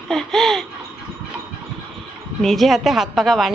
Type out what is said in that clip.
নিজে হাতে হাত পাখা বানিয়ে।